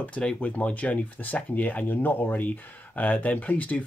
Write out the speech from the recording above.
Up to date with my journey for the second year and you're not already, then please do.